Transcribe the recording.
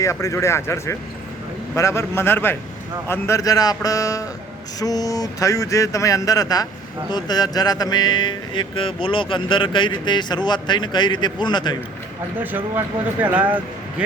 આપણી જોડે હાજર છે, બરાબર? મનહરભાઈ, અંદર જરા આપણે શું થયું, જે તમે અંદર હતા તો જરા તમે એક બોલો કે અંદર કઈ રીતે શરૂઆત થઈ ને કઈ રીતે પૂર્ણ થયું? અંદર શરૂઆતમાં તો પહેલાં.